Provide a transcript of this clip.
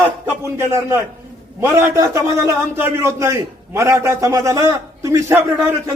खपून घेणार नाही. मराठा समाजाला आमचा विरोध नाही. मराठा समाजाला तुम्ही सेपरेट आरक्षण.